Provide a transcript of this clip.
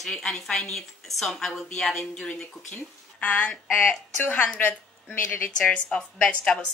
And if I need some, I will be adding during the cooking. And 200 milliliters of vegetable.